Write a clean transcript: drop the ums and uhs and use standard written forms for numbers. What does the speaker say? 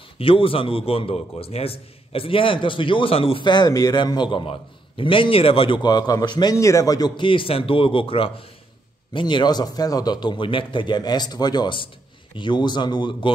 Józanul gondolkozni. Ez jelenti azt, hogy józanul felmérem magamat. Hogy mennyire vagyok alkalmas, mennyire vagyok készen dolgokra, mennyire az a feladatom, hogy megtegyem ezt vagy azt. Józanul